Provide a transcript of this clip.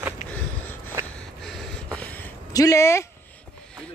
ཇུ་ལེ།